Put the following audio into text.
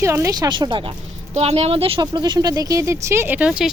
Only 700 টাকা। তো আমি আমাদের সব লোকেশনটা দেখিয়ে দিচ্ছি। এটা হচ্ছে।